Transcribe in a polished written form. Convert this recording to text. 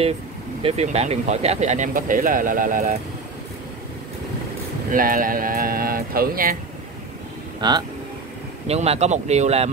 Cái phiên bản điện thoại khác thì anh em có thể là thử nha. Đó. Nhưng mà có một điều là.